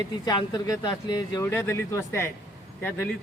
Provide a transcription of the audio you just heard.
पंचायतीच्या अंतर्गत असले जेवढ्या दलित वस्त्या आहेत त्या दलित.